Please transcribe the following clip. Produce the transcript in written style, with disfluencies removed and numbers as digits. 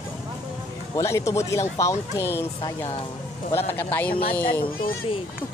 Wala ni tubod ilang fountain, sayang. Wala ta ka timing. Tubig.